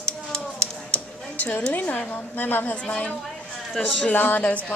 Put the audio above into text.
Totally normal. My mom has mine. Does she? Blonde. I was blonde.